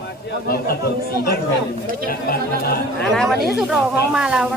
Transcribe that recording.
ของตำบลศรีนรงค์และบ้านท่าลาด นะวันนี้สุดหล่อของมาเรา